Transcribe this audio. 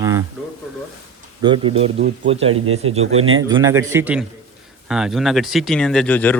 હા, door to door દૂધ પહોંચાડી દેશે. જો કોઈને જુનાગઢ સિટીની, હા, જુનાગઢ સિટીની અંદર જો જરૂર.